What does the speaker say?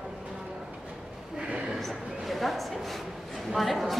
¿Qué tal? ¿Sí? Vale, pues.